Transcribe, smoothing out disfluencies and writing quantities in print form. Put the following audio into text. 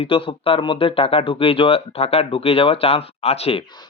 দ্বিতীয় সপ্তাহের মধ্যে টাকা ঢুকে যাওয়ার চান্স আছে।